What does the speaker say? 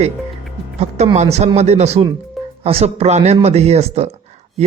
फक्त माणसांमध्ये नसून असं प्राण्यांमध्येही असतं.